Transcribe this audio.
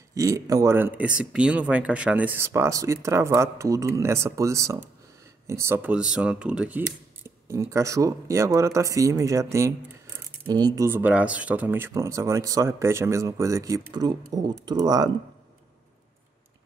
E agora esse pino vai encaixar nesse espaço e travar tudo nessa posição. A gente só posiciona tudo aqui, encaixou e agora tá firme, já tem um dos braços totalmente prontos. Agora a gente só repete a mesma coisa aqui pro outro lado.